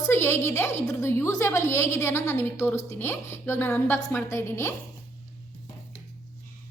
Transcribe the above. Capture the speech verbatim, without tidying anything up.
ಹೇಗಿದೆ, ಇದ್ರದ್ದು ಯೂಸೇಬಲ್ ಹೇಗಿದೆ ಅನ್ನೋದು ನಾನು ನಿಮಗೆ ತೋರಿಸ್ತೀನಿ. ಇವಾಗ ನಾನು ಅನ್ಬಾಕ್ಸ್ ಮಾಡ್ತಾ ಇದ್ದೀನಿ.